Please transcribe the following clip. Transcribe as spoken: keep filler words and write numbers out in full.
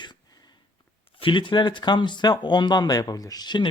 Filtrelere tıkanmışsa ondan da yapabilir. Şimdi.